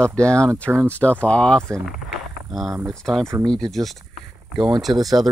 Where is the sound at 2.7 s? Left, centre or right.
Right.